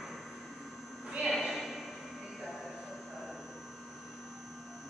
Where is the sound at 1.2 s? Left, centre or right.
Centre.